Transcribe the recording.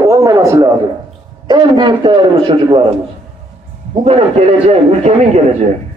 Olmaması lazım. En büyük değerimiz çocuklarımız. Bu benim geleceğim, ülkemin geleceği.